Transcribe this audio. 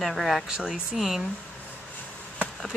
Never actually seen a